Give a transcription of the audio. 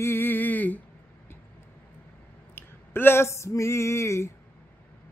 Bless me.